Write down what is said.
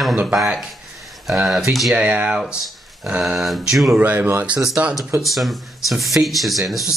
On the back, VGA out, dual array mic. So they're starting to put some features in. This was